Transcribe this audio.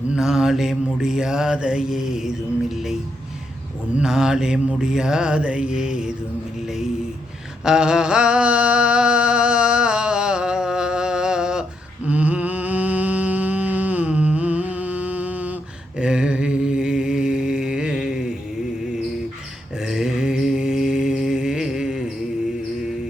உன்னாலே முடியாத ஏதுமில்லை, உன்னாலே முடியாத ஏதுமில்லை. ஆஹா. ஏ. ஏ.